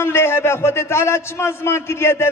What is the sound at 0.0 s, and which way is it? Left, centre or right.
A man's voice, left.